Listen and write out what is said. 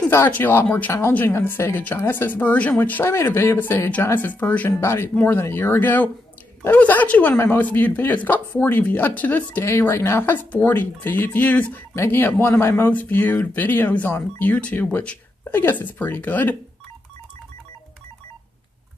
It's actually a lot more challenging than the Sega Genesis version, which I made a video of the Sega Genesis version about more than a year ago. That was actually one of my most viewed videos. It got 40 views up to this day right now. It has 40 views, making it one of my most viewed videos on YouTube, which I guess is pretty good.